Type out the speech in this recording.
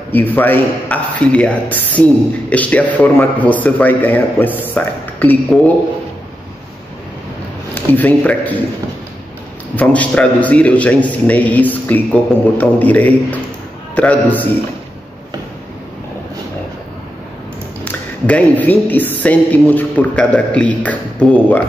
e vai em afiliado. Sim, esta é a forma que você vai ganhar com esse site. Clicou e vem para aqui. Vamos traduzir, eu já ensinei isso. Clicou com o botão direito, traduzir. Ganhe 20 cêntimos por cada clique. Boa!